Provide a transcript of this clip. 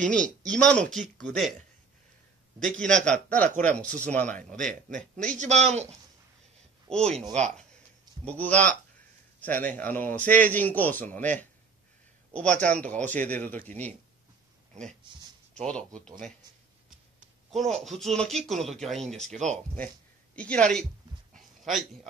に今のキックでできなかったら、これはもう進まないので、ね。で、一番多いのが、僕が、そうやね、成人コースのね、おばちゃんとか教えてるときに、ね、ちょうどグッとね、この普通のキックの時はいいんですけど、ね、いきなり、はい、